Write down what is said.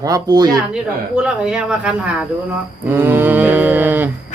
หัวปู่อีก ย่านนี่ดอก ปู่เราก็แฮงว่าขันห้าดูเนาะ อืม